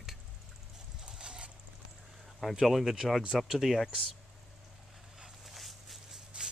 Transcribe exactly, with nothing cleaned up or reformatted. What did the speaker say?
I'm filling the jugs up to the X.